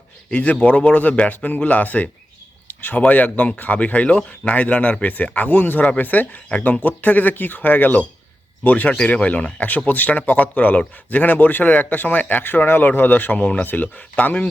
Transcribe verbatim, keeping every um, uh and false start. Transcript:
এই যে বড় বড় যে ব্যাটসম্যানগুলো আছে, সবাই একদম খাবি খাইলো নাহিদ রানার পেছে, আগুন ঝরা পেছে। একদম কোত্থেকে যে কী হয়ে গেল বরিশাল টেরে পাইল না। একশো পঁচিশ রানে পকাত করে অল আউট, যেখানে বরিশালের একটা সময় একশো রানে অল আউট হওয়া যাওয়ার সম্ভাবনা ছিল। তামিম।